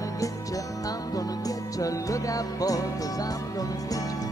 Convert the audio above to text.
Get you, I'm gonna get you. Look out, boy, 'cause I'm gonna get you.